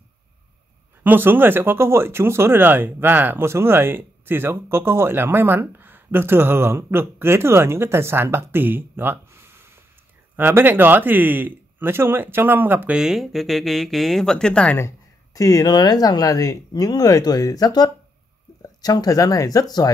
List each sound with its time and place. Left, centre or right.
1.0 s speech: right
12.9 s speech: centre
15.3 s speech: left